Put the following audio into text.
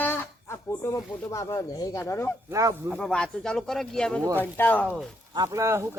આ ફોટોમાં આપણે નહીં કાઢવાનો. આપણે વાતો ચાલુ કરો કે યાર, બધું કંટાળો આવે. આપણે શું.